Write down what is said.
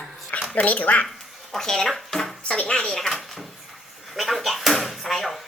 รุ่นนี้ถือว่าโอเคเลยเนาะ service ง่ายดีนะครับ ไม่ต้องแกะสไลด์ลง